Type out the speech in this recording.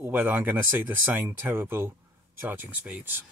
or whether I'm going to see the same terrible charging speeds.